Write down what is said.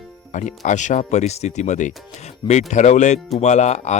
आणि अशा परिस्थितीमध्ये मी ठरवलंय तुम्हाला.